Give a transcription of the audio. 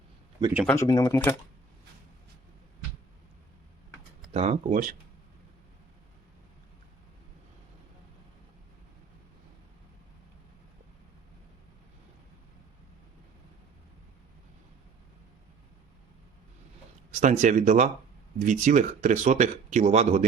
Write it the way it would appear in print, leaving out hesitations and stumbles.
Виключимо фен, щоб він не вмикнувся. Так, ось. Станція віддала 2,3 кВт годин.